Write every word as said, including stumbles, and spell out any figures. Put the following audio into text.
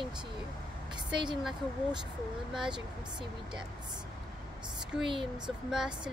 To you, cascading like a waterfall emerging from seaweed depths. Screams of merciless.